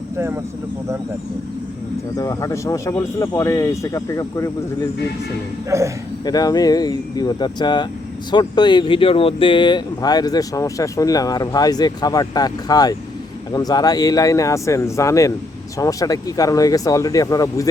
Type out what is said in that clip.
এটাই আমার ছিল প্রধান কার্য। আচ্ছা, তো হার্টের সমস্যা বলেছিল, পরে check up take up করে রিলিজ দিয়ে দিয়েছিল। এটা আমি দিব। আচ্ছা, ছোট্ট এই ভিডিওর মধ্যে ভাইয়ের যে সমস্যা শুনলাম আর ভাই যে খাবারটা খায়, এখন যারা এই লাইনে আছেন জানেন সমস্যাটা কি কারণ হয়ে গেছে, অলরেডি আপনারা বুঝে।